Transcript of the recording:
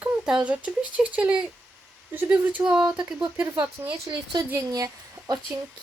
Komentarzu, czy byście chcieli, żeby wróciło tak, jak było pierwotnie, czyli codziennie odcinki.